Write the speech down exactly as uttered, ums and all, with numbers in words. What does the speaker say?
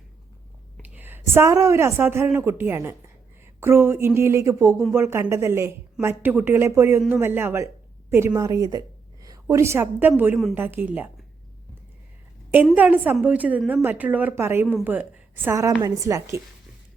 Sara ഒരു അസാധാരണ കുട്ടിയാണ്. ക്രൂ ഇന്ത്യയിലേക്ക് പോകുമ്പോൾ കണ്ടതല്ലേ, മറ്റു കുട്ടികളെപ്പോലെയൊന്നുമല്ല അവൾ പെരുമാറിയത്. ഒരു ശബ്ദം പോലും ഉണ്ടാക്കിയില്ല. എന്താണ് സംഭവിച്ചതെന്ന് മറ്റുള്ളവർ പറയും മുമ്പ് സാറ മനസ്സിലാക്കി.